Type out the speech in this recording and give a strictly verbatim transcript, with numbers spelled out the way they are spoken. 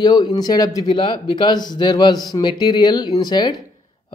Inside of the villa because there was material inside.